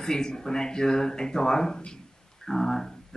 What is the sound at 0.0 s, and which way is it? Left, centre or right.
Speech, centre.